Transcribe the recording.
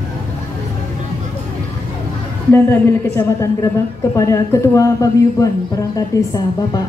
Danramil Kecamatan Grabag kepada Ketua Paguyuban Perangkat Desa Bapak